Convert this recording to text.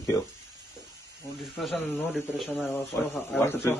No depression, no depression. I was so What's the